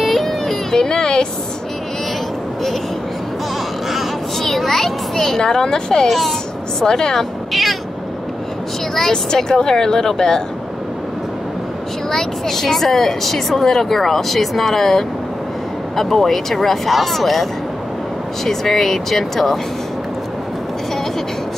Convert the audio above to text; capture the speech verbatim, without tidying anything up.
Be nice. She likes it. Not on the face. Slow down. She likes Just tickle her a little bit. She likes it. She's a she's a little girl. She's not a a boy to roughhouse with. She's very gentle.